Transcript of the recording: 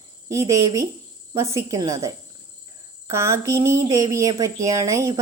ഈ ദേവി വസിക്കുന്നത്. കാകിനി ദേവിയെ പറ്റിയാണ് ഈ